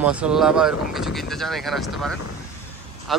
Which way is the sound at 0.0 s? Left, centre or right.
Centre.